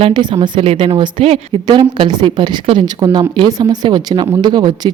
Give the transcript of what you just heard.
ఇలాంటి సమస్యలు ఏదైనా వస్తే ఇద్దరం కలిసి పరిష్కరించుకుందాం. ఏ సమస్య వచ్చినా ముందుగా వచ్చి